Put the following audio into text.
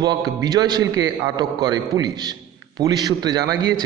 যুবক বিজয় শীলকে আটক করে পুলিশ। পুলিশ সূত্রে জানা গিয়েছে।